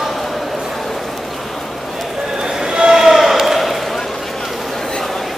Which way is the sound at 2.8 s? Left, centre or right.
Centre.